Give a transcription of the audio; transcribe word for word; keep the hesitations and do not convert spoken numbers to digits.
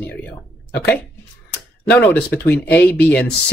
Scenario. Okay? Now notice between A, B, and C,